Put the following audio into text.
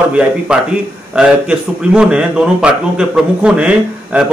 और VIP party के supremo ने, दोनों पार्टियों के प्रमुखों ने।